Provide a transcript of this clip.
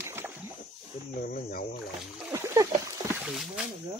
Tính nó nhậu hay làm. Má nó rớt.